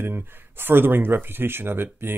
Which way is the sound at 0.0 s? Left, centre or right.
Right.